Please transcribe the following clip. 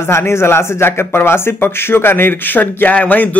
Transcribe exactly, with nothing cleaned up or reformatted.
राजधानी जलाशय जाकर प्रवासी पक्षियों का निरीक्षण किया है। वहीं।